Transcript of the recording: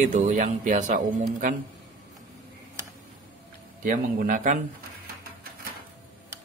Itu yang biasa umum kan dia menggunakan.